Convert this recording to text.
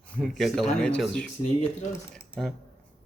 Yakalamaya çalışıyor. Sineği getirir. Ha.